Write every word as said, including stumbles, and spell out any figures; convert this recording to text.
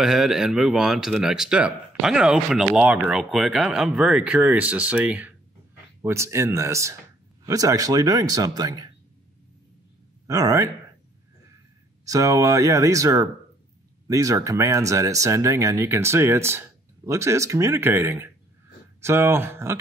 Ahead and move on to the next step. I'm gonna open the log real quick. I'm, I'm very curious to see what's in this. It's actually doing something. All right. So, uh, yeah, these are these are commands that it's sending, and you can see it's looks like it's communicating. So, okay.